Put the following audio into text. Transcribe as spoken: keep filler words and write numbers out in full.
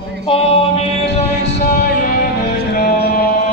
O Virgen saie de.